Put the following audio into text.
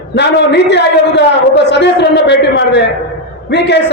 ನಾನು ನೀತಿ ಆಯೋಗದ ಒಬ್ಬ ಸದಸ್ಯರನ್ನ ಭೇಟಿ ಮಾಡಿದೆ, VK.